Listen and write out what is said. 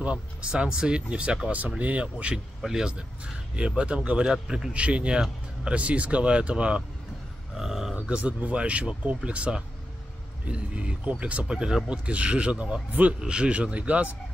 Санкции, вне всякого сомнения, очень полезны. И об этом говорят приключения российского этого газодобывающего комплекса и комплекса по переработке сжиженного в сжиженный газ.